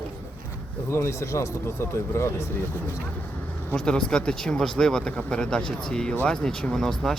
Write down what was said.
Головний сержант 120-ї бригади Сергій Якубовський. Можете розказати, чим важлива така передача цієї лазні, чим вона оснащена?